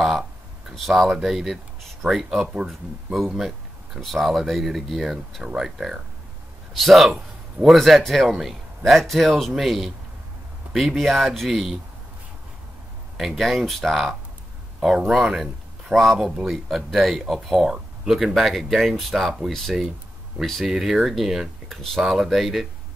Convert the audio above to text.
Consolidated, straight upwards movement, consolidated again to right there. So, what does that tell me? That tells me BBIG and GameStop are running probably a day apart. Looking back at GameStop, we see it here again. It consolidated.